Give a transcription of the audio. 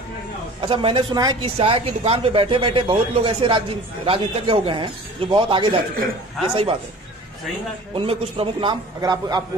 अच्छा, मैंने सुना है कि चाय की दुकान पे बैठे बैठे बहुत लोग ऐसे राजनीतिज्ञ हो गए हैं जो बहुत आगे जा चुके हैं। ये सही बात है? सही बात है। उनमें कुछ प्रमुख नाम अगर आपको।